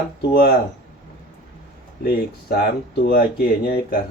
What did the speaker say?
มตัว เลขสามตัวเจ๊ใหญ่ก็